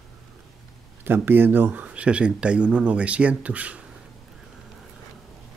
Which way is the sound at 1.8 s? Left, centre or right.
Centre.